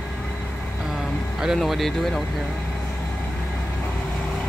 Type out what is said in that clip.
I don't know what they're doing out here.